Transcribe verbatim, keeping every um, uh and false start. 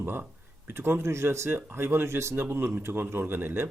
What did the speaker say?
Mitokondri hücresi hayvan hücresinde bulunur mitokondri organeli.